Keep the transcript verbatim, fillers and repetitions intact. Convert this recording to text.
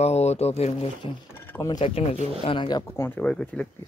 हो तो फिर मुझे कमेंट सेक्शन में ज़रूर बताना कि आपको कौन सी बाइक अच्छी लगती है।